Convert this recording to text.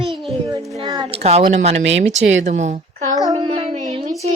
విని ఉన్నారు. కావున మనమేమి చేయుదుము? కావున మనమేమి?